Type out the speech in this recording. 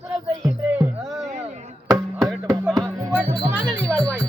செய்கின்றேன். ஆகட்டும் மாமா. சுகமாக நீ வாழ்வாய்.